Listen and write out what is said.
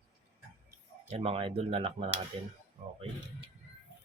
Yan mga idol, nalock na natin. Okay.